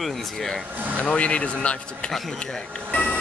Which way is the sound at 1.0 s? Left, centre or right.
Left.